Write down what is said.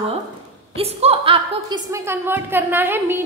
इसको आपको किस में कन्वर्ट करना है?